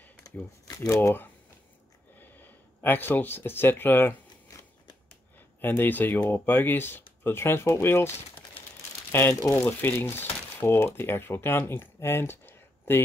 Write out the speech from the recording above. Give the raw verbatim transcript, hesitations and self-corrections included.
Your, your axles, et cetera. And these are your bogies for the transport wheels, and all the fittings for the actual gun, and the